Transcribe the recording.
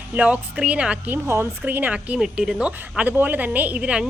Lock screen ആക്കിയും home screen ആക്കിയും ഇട്ടിരുന്നു. അതുപോലെ തന്നെ ഇത്.